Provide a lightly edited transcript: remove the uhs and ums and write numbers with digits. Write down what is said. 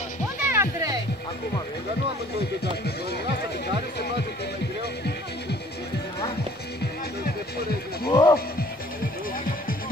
Unde e Andrei? Acum, dar nu amândoi deodată. Lasă pe care se face că e mai greu.